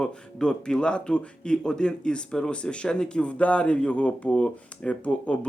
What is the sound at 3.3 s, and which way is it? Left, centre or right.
Speech, left.